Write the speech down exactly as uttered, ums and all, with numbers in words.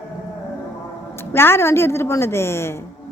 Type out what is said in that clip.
யார் வண்டி எடுத்துகிட்டு போனது?